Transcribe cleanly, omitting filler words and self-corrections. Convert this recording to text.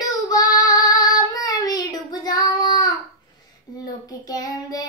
डुबा मैं भी डुब जावां। लोकी कहंदे।